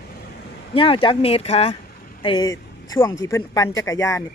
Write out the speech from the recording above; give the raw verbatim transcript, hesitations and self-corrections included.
ยาวจักเมตรคะไอ้ช่วงที่เพิ่นปั่นจักรยานนี่